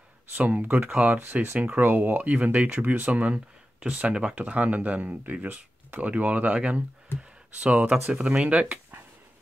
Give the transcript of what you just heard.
Some good card, say Synchro, or even they tribute summon, just send it back to the hand, and then you just got to do all of that again. So that's it for the main deck.